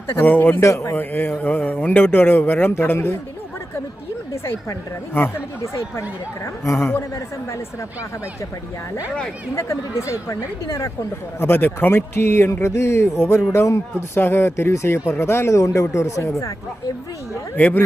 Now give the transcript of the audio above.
ஒன்றை விட்டு ஒரு வருடம் தொடர்ந்து. ஒவ்வொரு கமிட்டியும் டிசைட் பண்றது. இந்த கமிட்டி டிசைட் பண்ணியிருக்கிறோம். போன வருஷம் வலு சிறப்பாக வச்சபடியால இந்த கமிட்டி டிசைட் பண்ணது டின்னராக கொண்டு போறது. அப்போ அந்த கமிட்டின்றது ஒவ்வொரு இடம் புதுசாக தெரிவு செய்யப்படுறதா அல்லது ஒன்றை விட்டு ஒரு Exactly, every year. Every.